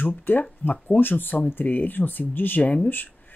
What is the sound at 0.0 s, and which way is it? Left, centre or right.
Speech, left.